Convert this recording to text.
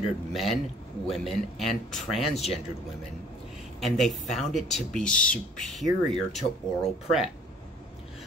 Men, women, and transgendered women, and they found it to be superior to oral PrEP.